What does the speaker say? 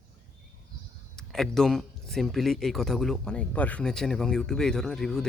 একদম সিম্পলি এই কথাগুলো অনেকবার শুনেছেন এবং ইউটিউবে এই ধরনের রিভিউ।